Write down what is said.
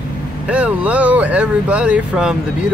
Hello everybody from the beautiful